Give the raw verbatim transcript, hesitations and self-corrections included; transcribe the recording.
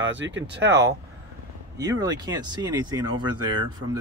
As you can tell, you really can't see anything over there from the